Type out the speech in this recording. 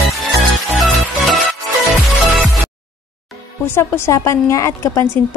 Usap-usapan nga at kapansin.